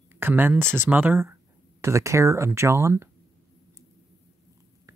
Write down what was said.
Commends his mother to the care of John.